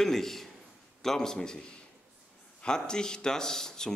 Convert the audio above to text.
Persönlich, glaubensmäßig, hat dich das zum